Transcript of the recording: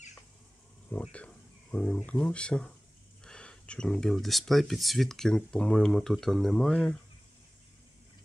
От, увімкнувся. Чорно-білий дисплей, підсвітки, по-моєму, тут немає.